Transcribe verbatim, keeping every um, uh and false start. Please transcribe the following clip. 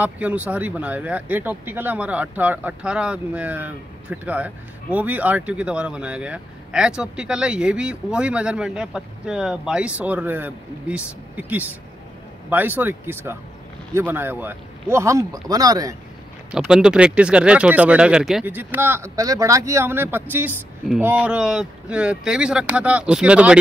आपके अनुसार ही बनाया गया है। एट ऑप्टिकल है हमारा, अट्ठारह फीट का है, वो भी R T O के द्वारा बनाया गया है। एच ऑप्टिकल है, ये भी वही मेजरमेंट है, बाईस और बीस इक्कीस, बाईस और इक्कीस का ये बनाया हुआ है, वो हम बना रहे हैं। अपन तो प्रैक्टिस कर रहे हैं छोटा बड़ा करके, कि जितना पहले बड़ा किया हमने पच्चीस और तेईस रखा था, उसमें तो।